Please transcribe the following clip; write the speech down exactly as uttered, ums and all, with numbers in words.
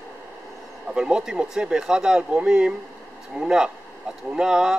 אבל מוטי מוצא באחד האלבומים תמונה. התמונה